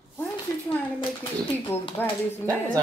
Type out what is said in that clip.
Why is you trying to make these people buy this mess?